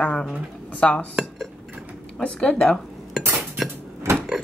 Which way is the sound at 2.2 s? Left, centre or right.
Centre.